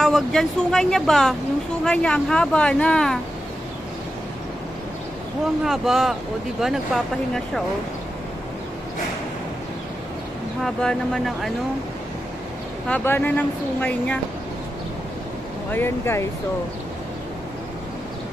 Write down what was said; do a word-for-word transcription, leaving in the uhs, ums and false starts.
Tawag dyan, sungay niya ba? Yung sungay niya, ang haba na. Oh, ang haba. O, di ba? Nagpapahinga siya, oh. Ang haba naman ng ano. Haba na ng sungay niya. O, ayan guys, oh.